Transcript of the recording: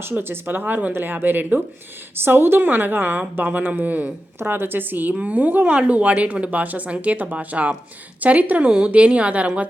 వచ్చేసి 1652. సౌధం అనగా భవనము. తర్వాత వచ్చేసి మూగవాళ్ళు వాడేటువంటి భాష సంకేత భాష. చరిత్రను దేని ఆధారంగా?